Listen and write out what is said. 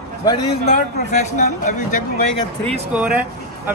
But is not professional. अभी जग्गू भाई का 3 स्कोर है।